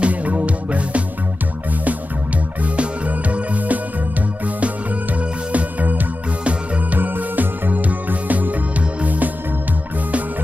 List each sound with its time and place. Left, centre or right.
0.0 s music: right
2.6 s music: right
5.5 s music: right